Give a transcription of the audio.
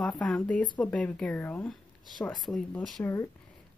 I found this for baby girl. Short sleeve little shirt.